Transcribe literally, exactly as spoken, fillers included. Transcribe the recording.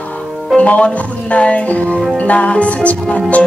먼 훗날 나 스쳐간 줄.